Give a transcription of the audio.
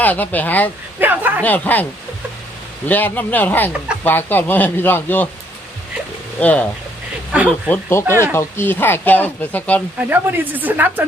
ถ้าไปหา แนวทาง แนวทาง แล่นนำแนวทางฝากต้อนพ่อแม่พี่น้องอยู่ เออ มื้อนี้ฝนตกก็เลยเข้ากี่ท่าแก้วไปซะก่อน เดี๋ยวมื้อนี้สิสนับส